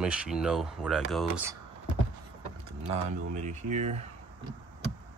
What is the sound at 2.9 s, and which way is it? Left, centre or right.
Speech, centre.